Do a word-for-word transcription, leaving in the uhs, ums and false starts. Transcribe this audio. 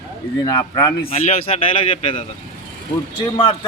ఇది నా ప్రామిస్. మళ్ళీ ఒకసారి డైలాగ్ చెప్పేది అది. కుర్చీ.